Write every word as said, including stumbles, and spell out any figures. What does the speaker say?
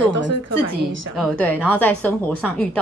我们自己呃对，然后在生活上遇到。